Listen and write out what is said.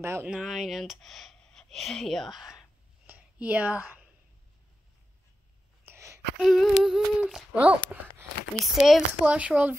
About 9 and yeah. Well, we saved Plushworld.